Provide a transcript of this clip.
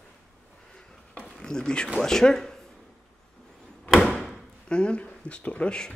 The dishwasher and the storage.